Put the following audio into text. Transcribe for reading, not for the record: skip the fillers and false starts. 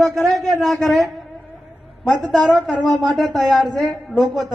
કરે કે ના કરે? મતદારો કરવા માટે તૈયાર છે લોકો.